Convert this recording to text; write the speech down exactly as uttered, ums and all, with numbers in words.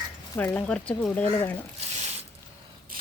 വെള്ളം കുറച്ച് കൂടുതൽ വേണം.